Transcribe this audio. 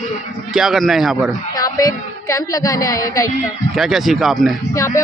क्या करना है यहाँ पर? यहाँ पे कैंप लगाने आए हैं गाइड का। क्या क्या सीखा आपने? यहाँ पे।